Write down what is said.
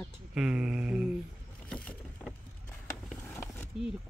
Hii.